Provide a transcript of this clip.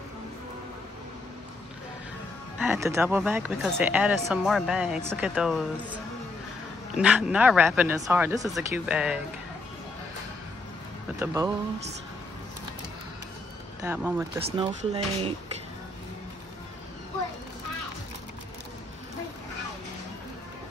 I had to double back because they added some more bags. Look at those. Not wrapping this hard. This is a cute bag. With the bows. That one with the snowflake.